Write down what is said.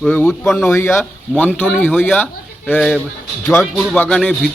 উৎপন্ন হইয়া মন্থনী হইয়া জয়পুর বাগানে।